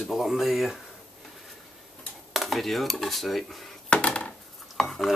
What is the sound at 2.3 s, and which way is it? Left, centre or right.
Dishes, centre.